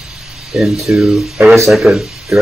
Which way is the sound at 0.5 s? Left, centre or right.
Centre.